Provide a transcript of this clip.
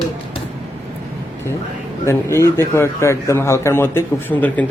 দেন এই দেখো একটা একদম হালকার মধ্যে খুব সুন্দর কিন্তু।